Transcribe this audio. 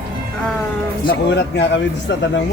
Nakulat nga kami doon sa tanong mo.